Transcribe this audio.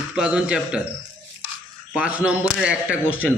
উৎপাদন চ্যাপ্টার 5 নম্বরের একটা কোশ্চেন।